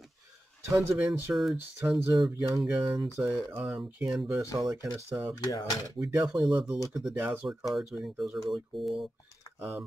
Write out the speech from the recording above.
Tons of inserts, tons of Young Guns, canvas, all that kind of stuff. Yeah. We definitely love the look of the Dazzler cards. We think those are really cool.